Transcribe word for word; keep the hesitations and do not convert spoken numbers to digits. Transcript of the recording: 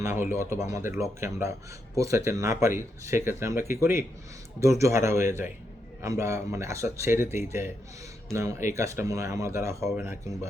না হলো অথবা আমাদের লক্ষ্যে আমরা পৌঁছাতে না পারি, সেক্ষেত্রে আমরা কী করি? ধৈর্য হারা হয়ে যাই। আমরা মানে আশা ছেড়ে দিই যে না, এই কাজটা মনে হয় আমার দ্বারা হবে না কিংবা।